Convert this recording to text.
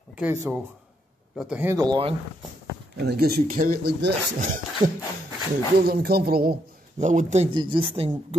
Okay, so got the handle on, and I guess you carry it like this. It feels uncomfortable. I would think that this thing